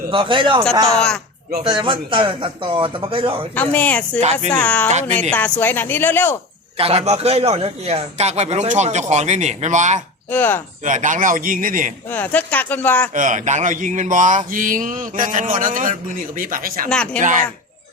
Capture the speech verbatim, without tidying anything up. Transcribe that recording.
บ่เคยลอง สตอ แต่ว่าแต่ตัดต่อแต่บ่เคยลอง เอาแม่เสือสาวในตาสวยนะนี่เร็ว กาก แต่บ่เคยลองจักเทีย กากไว้ไปลงช่องเจ้าของได้นี่แม่นบ่ ๆเออ เออดังเรายิงได้นี่ เออเธอกักกันว่า เออดังเรายิงแม่นบ่ ยิงแต่ฉันบอกนะแต่มือนี่ก็มีปากให้ฉัน น่าเห็นว่า